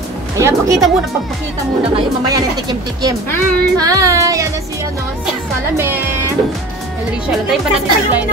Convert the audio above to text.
Ayan, pagpakita muna kayo. Mamaya na tikim-tikim. Hi! Ayan na si, ano, si Salame. And Richelle. Antayin pa natin si Glenn.